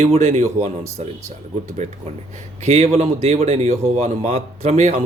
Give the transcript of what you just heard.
దేవుడైన యెహోవాను అనుసరించాలి. గుర్తుపెట్టుకోండి, కేవలము దేవుడైన యెహోవాను మాత్రమే.